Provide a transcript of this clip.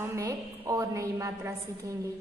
हम एक और नई मात्रा सीखेंगे।